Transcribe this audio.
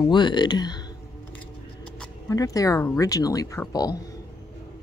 Wood. I wonder if they are originally purple.